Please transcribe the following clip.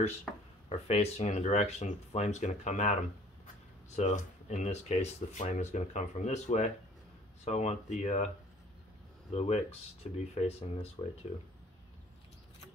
Are facing in the direction that the flame's going to come at them. So in this case, the flame is going to come from this way. So I want the wicks to be facing this way too.